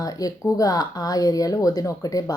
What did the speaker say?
ఎక్కువగా ఆ ఏరియాలో వదిన ఒక్కటే.